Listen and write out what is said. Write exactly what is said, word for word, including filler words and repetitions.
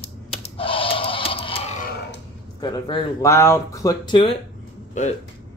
Got a very loud click to it, but